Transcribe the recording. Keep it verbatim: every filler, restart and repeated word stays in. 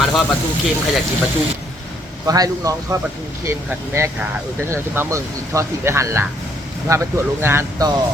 มาทอดปลาทูเค็มค่ะอยากกินปลาทู ก็ให้ลูกน้องทอดปลาทูเค็มค่ะคุณแม่ค่ะเออฉันจะมาเมืองอีกทอดสี่ไปหั่นละ พาไปตรวจโรงงานต่อ